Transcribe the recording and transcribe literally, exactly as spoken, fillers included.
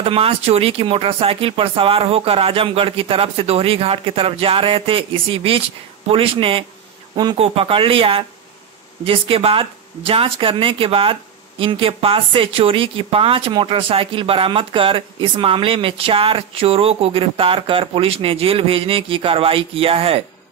बदमाश चोरी की मोटरसाइकिल पर सवार होकर आजमगढ़ की तरफ से दोहरीघाट की तरफ जा रहे थे। इसी बीच पुलिस ने उनको पकड़ लिया, जिसके बाद जांच करने के बाद इनके पास से चोरी की पांच मोटरसाइकिल बरामद कर इस मामले में चार चोरों को गिरफ्तार कर पुलिस ने जेल भेजने की कार्रवाई किया है।